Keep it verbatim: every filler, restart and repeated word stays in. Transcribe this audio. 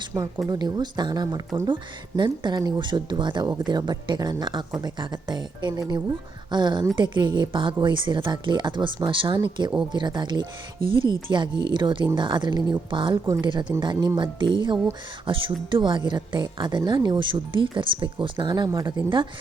ಮಾಡಿಕೊಂಡು ನೀವು ಸ್ನಾನ ಮಾಡಿಕೊಂಡು ನಂತರ ನೀವು ಶುದ್ಧವಾದ ಒಗೆದಿರೋ ಬಟ್ಟೆಗಳನ್ನು ಹಾಕ್ಕೊಬೇಕಾಗತ್ತೆ. ಏಕೆಂದರೆ ನೀವು ಅಂತ್ಯಕ್ರಿಯೆಗೆ ಭಾಗವಹಿಸಿರೋದಾಗಲಿ ಅಥವಾ ಸ್ಮಶಾನಕ್ಕೆ ಹೋಗಿರೋದಾಗಲಿ ಈ ರೀತಿಯಾಗಿ ಇರೋದ್ರಿಂದ, ಅದರಲ್ಲಿ ನೀವು ಪಾಲ್ಗೊಂಡಿರೋದ್ರಿಂದ ನಿಮ್ಮ ದೇಹವು ಅಶುದ್ಧವಾಗಿರುತ್ತೆ. ಅದನ್ನು ನೀವು ಶುದ್ಧೀಕರಿಸಬೇಕು ಸ್ನಾನ ಮಾಡೋದ್ರಿಂದ.